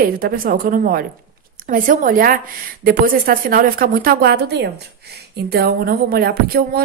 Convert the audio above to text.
Tá, pessoal, que eu não molho. Mas se eu molhar, depois o estado final vai ficar muito aguado dentro. Então, eu não vou molhar porque eu